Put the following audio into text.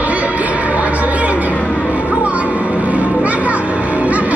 Get in there. Go on. Back up. Back up.